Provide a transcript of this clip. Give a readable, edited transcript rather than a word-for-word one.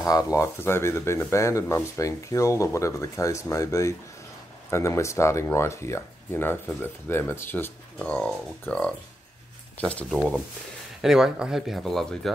Hard life because they've either been abandoned, mum's been killed, or whatever the case may be. And then we're starting right here, you know, for them. It's just, oh God, just adore them. Anyway, I hope you have a lovely day.